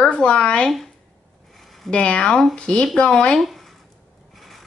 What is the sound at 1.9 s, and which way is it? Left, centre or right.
Speech, left.